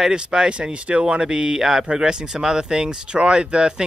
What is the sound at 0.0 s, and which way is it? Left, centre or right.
Speech, right.